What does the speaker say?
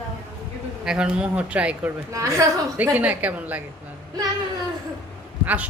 এখন মোহ ট্রাই করবে, দেখি না কেমন লাগে। না না না। আস।